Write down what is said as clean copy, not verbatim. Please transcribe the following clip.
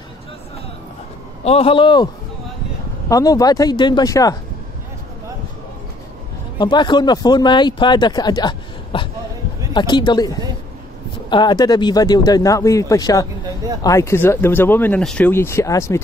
Oh, hello. I'm not bad. How you doing, Bashar? I'm back on my phone, my iPad. I keep deleting. I did a wee video down that way, Bashar. Aye, because there was a woman in Australia, she asked me.